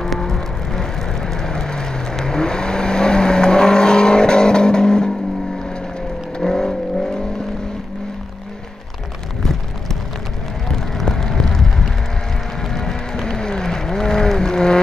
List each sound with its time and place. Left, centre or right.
0.0 s vehicle: centre
6.3 s vehicle: centre
11.0 s vehicle: centre
12.6 s a sound: centre